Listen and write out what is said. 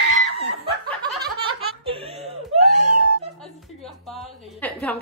Also ich bin nach Bari. Wir haben